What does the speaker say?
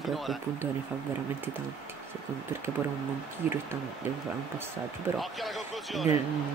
Poi a quel punto ne fa veramente tanti, perché pure un buon tiro e deve fare un passaggio, però.